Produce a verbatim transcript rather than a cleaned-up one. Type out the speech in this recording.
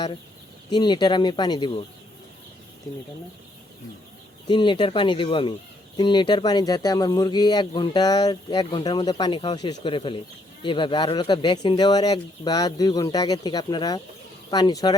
আর তিন লিটার আমি পানি দিব। তিন লিটার না, তিন লিটার পানি দিব আমি। তিন লিটার পানি যাতে আমার মুরগি এক ঘন্টা এক ঘন্টার মধ্যে পানি খাওয়া শেষ করে ফেলে এভাবে। আর হলো ভ্যাকসিন দেওয়ার এক বা দুই ঘন্টা আগে থেকে আপনারা পানি ছড়া।